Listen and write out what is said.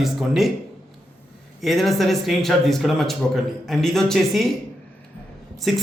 తీసుకోండి. ఏదైనా సరే స్క్రీన్ షాట్ తీసుకోవడం మర్చిపోకండి. అండ్ ఇది వచ్చేసి 6.